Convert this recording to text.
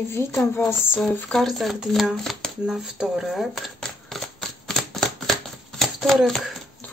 Witam Was w kartach dnia na wtorek. Wtorek,